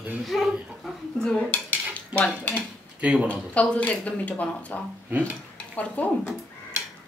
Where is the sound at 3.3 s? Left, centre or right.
Centre.